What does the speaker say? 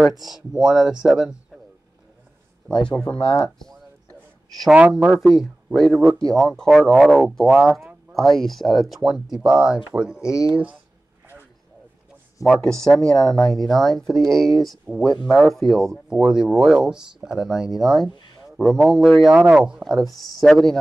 It's 1 out of 7. Nice one from Matt. Sean Murphy, rated rookie on card auto, black ice out of 25 for the A's. Marcus Semien out of 99 for the A's. Whit Merrifield for the Royals out of 99. Ramon Liriano out of 79.